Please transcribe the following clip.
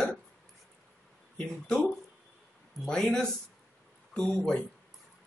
Into minus 2y.